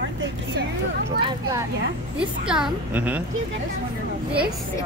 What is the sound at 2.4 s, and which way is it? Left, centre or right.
Speech, centre.